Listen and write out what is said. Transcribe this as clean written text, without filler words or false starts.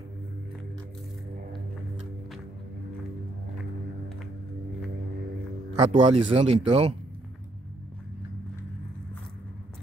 Atualizando então.